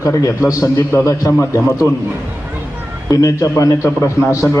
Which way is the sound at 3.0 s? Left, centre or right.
Left.